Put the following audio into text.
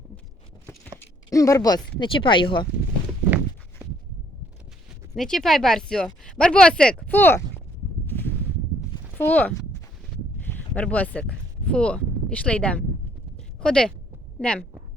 Барбос, не чіпай його. Не чіпай Барсю. Барбосик, фу. Фу. Барбосик, фу. Пішли, йдемо. Ходи, йдемо.